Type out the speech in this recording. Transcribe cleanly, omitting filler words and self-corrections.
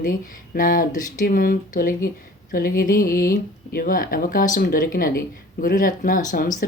నా దృష్టిమున్ తొలగిది ఈ అవకాశం దొరికినది. గురురత్న సంవత్సరం.